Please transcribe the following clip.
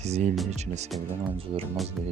Diziyle içine sevilen oyuncularımız ve